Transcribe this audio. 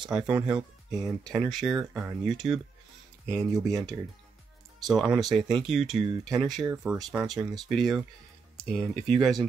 iPhone Help and Tenorshare on YouTube, and you'll be entered. So I want to say thank you to Tenorshare for sponsoring this video, and if you guys